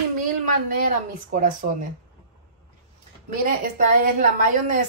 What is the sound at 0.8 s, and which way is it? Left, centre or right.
Speech, right.